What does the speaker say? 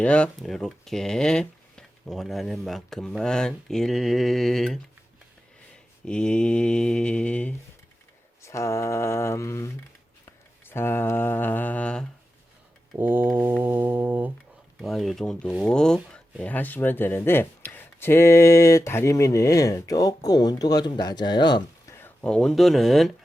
이렇게 원하는 만큼만 1, 2, 3, 4, 5, 요 정도 하시면 되는데, 제 다리미는 조금 온도가 좀 낮아요. 온도는